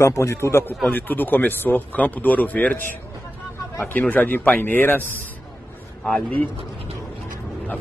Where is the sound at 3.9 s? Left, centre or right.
Left.